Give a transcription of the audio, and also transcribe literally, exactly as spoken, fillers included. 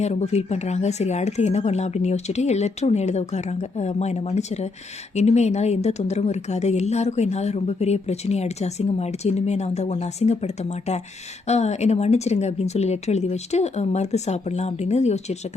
ரொம்ப ஃபீல் பண்ணுறாங்க. சரி, அடுத்து என்ன பண்ணலாம் அப்படின்னு யோசிச்சுட்டு லெட்டர் ஒன்று எழுத உட்காடுறாங்க. அம்மா என்னை மன்னிச்சிரு, இனிமேல் என்னால் எந்த தொந்தரவும் இருக்காது, எல்லாருக்கும் என்னால் ரொம்ப பெரிய பிரச்சனையாயிடுச்சு, அசிங்கமாயிடுச்சு, இனிமேல் நான் வந்து உன்னை அசிங்கப்படுத்த மாட்டேன், என்னை மன்னிச்சிருங்க அப்படின்னு சொல்லி லெட்டர் எழுதி வச்சுட்டு மருந்து சாப்பிடலாம் அப்படின்னு யோசிச்சுட்டு இருக்காங்க.